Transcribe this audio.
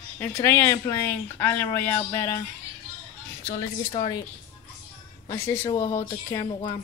And today I am playing Island Royale Beta. So let's get started. My sister will hold the camera while I'm